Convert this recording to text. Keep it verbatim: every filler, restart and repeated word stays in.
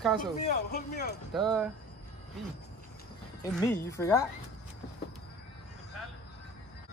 Console. Hook me up, hook me up. Duh. Me. And me, you forgot?